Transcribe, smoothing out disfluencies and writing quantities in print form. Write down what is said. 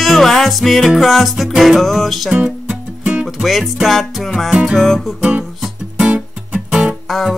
You asked me to cross the great ocean with weights tied to my toes, I